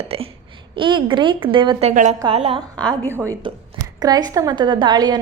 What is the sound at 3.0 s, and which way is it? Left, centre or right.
A woman's voice, centre.